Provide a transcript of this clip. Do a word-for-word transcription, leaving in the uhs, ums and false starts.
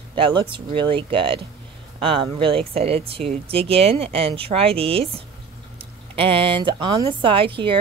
That looks really good. I'm really excited to dig in and try these. And on the side here,